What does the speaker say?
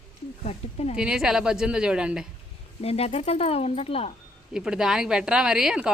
తినేసి ఎలా బజ్జుందో చూడండి. నేను దగ్గరికి వెళ్తా, అలా ఉండట్లా. ఇప్పుడు దానికి బెటరా మరి అని.